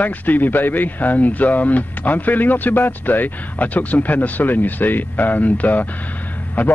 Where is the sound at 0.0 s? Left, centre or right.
Left.